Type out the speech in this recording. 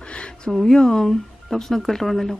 So, yun. Tapos nagkaroon na lang.